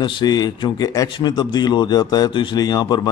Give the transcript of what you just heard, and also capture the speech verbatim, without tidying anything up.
से चूंकि एच में तब्दील हो जाता है, तो इसलिए यहाँ पर।